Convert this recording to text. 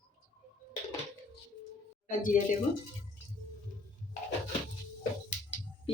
জিরে দেবো।